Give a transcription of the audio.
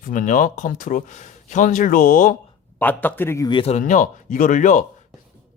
싶으면요. come true, 현실로 맞닥뜨리기 위해서는요. 이거를요.